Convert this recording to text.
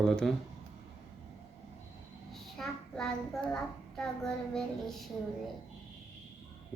বলো তো। শাপলা গোলাপ টগর বেলি শিউলি।